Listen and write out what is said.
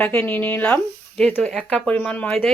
নিয়ে নিলাম, যেহেতু 1 কাপ পরিমাণ ময়দা।